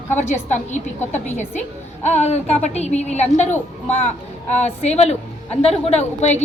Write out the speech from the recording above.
Cover చేస్తాం ఈ కొత్త పిహెచ్సి. కాబట్టి వీళ్ళందరూ మా సేవలు అందరూ కూడా.